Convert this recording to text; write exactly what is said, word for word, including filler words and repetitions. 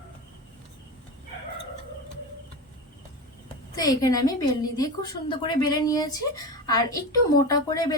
তো এখানে আমি বেলনি দিয়ে খুব সুন্দর করে বেলে নিয়েছি, আর একটু মোটা করে।